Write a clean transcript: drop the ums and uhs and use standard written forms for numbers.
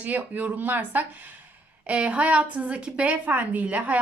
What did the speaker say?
Yorumlarsak hayatınızdaki beyefendiyle.